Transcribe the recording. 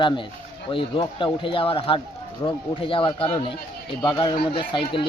গ্রামের ওই রোগটা উঠে যাওয়ার, হার্ট রোগ উঠে যাওয়ার কারণে এই বাগানের মধ্যে সাইকেল।